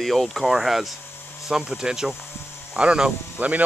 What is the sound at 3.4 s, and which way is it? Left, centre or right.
Speech, right.